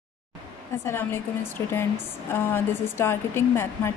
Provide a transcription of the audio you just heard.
Assalamu alaikum students, this is Targeting Mathematics.